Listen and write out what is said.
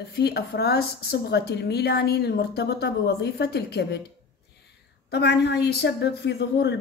في أفراز صبغة الميلانين المرتبطة بوظيفة الكبد. طبعا هاي يسبب في ظهور.